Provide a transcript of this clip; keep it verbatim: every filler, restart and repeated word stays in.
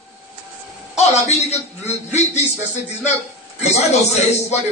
Oh, la Bible dit que Luc dix, verset dix-neuf, Christ The Bible says le pouvoir de